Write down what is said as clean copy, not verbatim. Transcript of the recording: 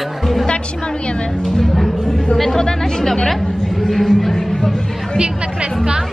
Tak się malujemy. Metoda na Dzień dobry. Piękna kreska.